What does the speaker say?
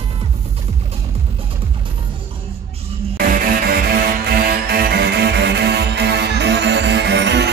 (no speech)